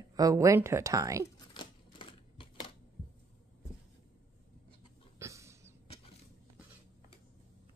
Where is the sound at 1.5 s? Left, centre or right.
Centre.